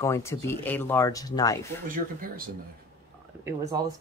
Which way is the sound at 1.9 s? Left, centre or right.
Right.